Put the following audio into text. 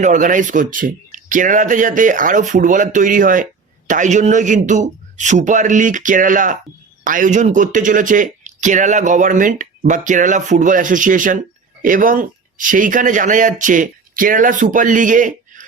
Organise করছে। কেরালাতে যাতে আরও ফুটবলার তৈরি হয়, তাই জন্যই কিন্তু সুপার লিগ কেরালা আয়োজন করতে চলেছে কেরালা গভর্নমেন্ট বা কেরালা ফুটবল অ্যাসোসিয়েশন। এবং সেইখানে জানা যাচ্ছে কেরালা সুপার লিগে।